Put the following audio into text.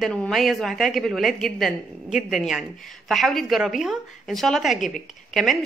ومميز وهتعجب الولاد جدا جدا يعني، فحاولي تجربيها ان شاء الله تعجبك كمان.